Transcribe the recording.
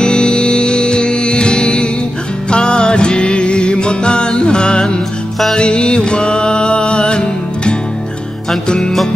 Adi mo tanhan kaliwan antun.